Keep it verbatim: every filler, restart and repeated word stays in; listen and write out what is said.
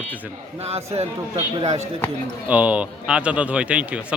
করতেছেন? না, আছে, টুকটাক করে আসলে কিনবো। ও আচ্ছা দাদু ভাই, thank you.